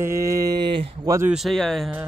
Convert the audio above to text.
What do you say?